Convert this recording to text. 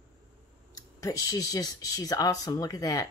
But she's awesome. Look at that.